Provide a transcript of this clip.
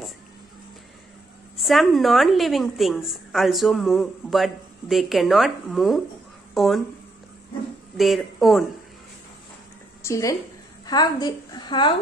Some non-living things also move, but they cannot move on their own. Children, how